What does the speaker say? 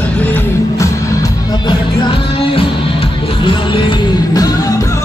A better kind is we don't need.